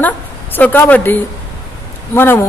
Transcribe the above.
So కాబట్టి మనము.